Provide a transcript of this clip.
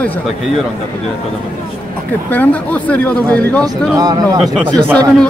Esatto. Perché io ero andato diretto ad Amatrice. Ok, per andare o sei arrivato con l'elicottero? No, se sei venuto.